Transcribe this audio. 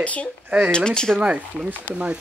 Cute. Hey, let me see the knife. Let me see the knife.